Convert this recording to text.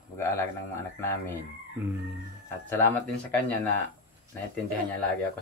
Pag-aalaga ng mga anak namin. At salamat din sa kanya na naintindihan niya lagi ako.